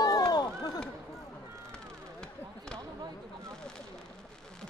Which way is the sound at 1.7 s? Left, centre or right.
Centre.